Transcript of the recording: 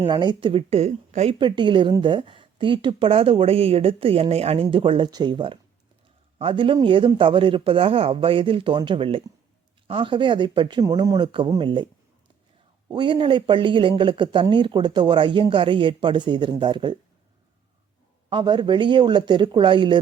நனைத்துவிட்டு கைப்பெட்டியிலிருந்த தீட்டுப்படாத உடையை எடுத்து என்னை அணிந்து கொள்ளச் செய்வார். அதிலும் ஏதும் தவறிருப்பதாக அவ்வயதில் தோன்றவில்லை. ஆகவே அதை பற்றி முணுமுணுக்கவும் இல்லை. உயர்நிலைப் பள்ளியில் எங்களுக்கு தண்ணீர் கொடுத்த ஓர் ஐயங்காரை ஏற்பாடு செய்திருந்தார்கள். அவர் வெளியே உள்ள தெருக்குழாயிலிருந்து.